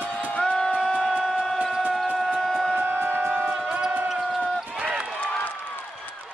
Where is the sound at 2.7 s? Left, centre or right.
Right.